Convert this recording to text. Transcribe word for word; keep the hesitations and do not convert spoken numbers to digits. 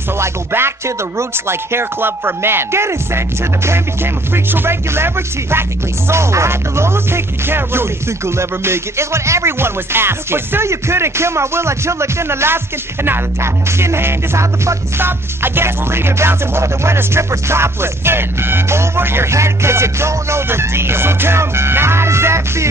So I go back to the roots like Hair Club for Men. Getting sent to the pen became a freak show regularity. Practically solo. I had the Lolas taking care of me. Yo, you think I'll ever make it? Is what everyone was asking. But still you couldn't kill my will. I chill like an Alaskan. And now the tap skin hand is how the fuck to stop this. I guess we'll leave you bouncing more than when a stripper's topless. In over your head cause you don't know the deal. So tell me, now how does that feel?